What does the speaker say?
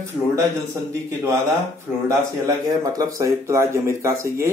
Florida जल संधि के द्वारा फ्लोरिडा से अलग है, मतलब संयुक्त राज्य अमेरिका से ये।